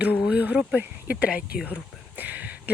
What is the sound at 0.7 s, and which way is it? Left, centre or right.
Speech, right.